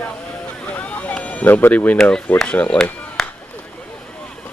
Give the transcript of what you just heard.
Nobody we know, fortunately.